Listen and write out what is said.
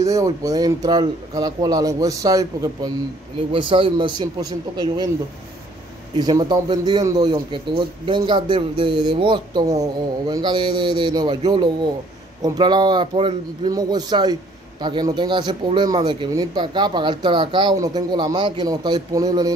Video y pueden entrar cada cual al website, porque por el website es 100% que yo vendo y siempre estamos vendiendo. Y aunque tú vengas de Boston o vengas de Nueva York o comprarla por el mismo website, para que no tenga ese problema de que venir para acá, pagártela acá, o no tengo la máquina, no está disponible ni.